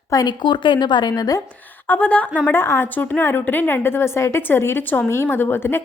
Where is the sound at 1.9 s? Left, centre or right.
Centre.